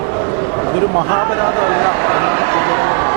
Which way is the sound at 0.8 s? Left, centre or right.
Right.